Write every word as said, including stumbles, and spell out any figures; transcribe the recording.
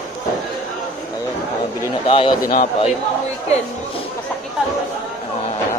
Ayun, uh, bili na tayo, tinapay. Weekend, kasakitan. Ah,